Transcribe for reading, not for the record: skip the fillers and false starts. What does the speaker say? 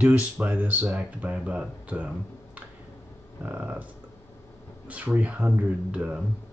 Reduced by this act by about 300.